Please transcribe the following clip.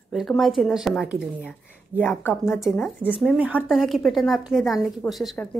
Welcome my channel Shama की दुनिया। ये आपका अपना चैनल जिसमें मैं हर तरह के पैटर्न आपके लिए डालने की कोशिश करती हूँ।